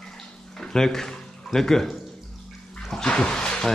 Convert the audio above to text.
レク、レク。こっち行く。はい。